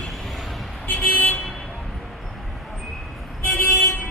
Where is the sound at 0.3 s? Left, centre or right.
Centre.